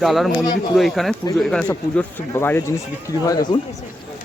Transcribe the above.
ডালার মন্দির পুরো এখানে পুজো, এখানে সব পুজোর বাইরের জিনিস বিক্রি হয় দেখুন।